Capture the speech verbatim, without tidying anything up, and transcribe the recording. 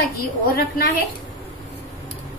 घी और रखना है।